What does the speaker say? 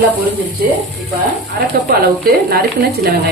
நல்லா பொரிஞ்சிருச்சு. இப்போ அரை கப்பு அளவுக்கு நறுக்குன சின்ன வெங்காயம்.